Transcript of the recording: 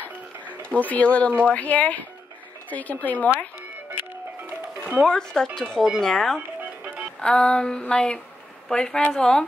Move you a little more here so you can play more. More stuff to hold now. My boyfriend's home.